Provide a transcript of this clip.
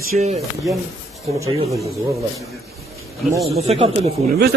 Që janë Po më çaj jo vëllë, vëlla. Mos e kap telefonin. Veç.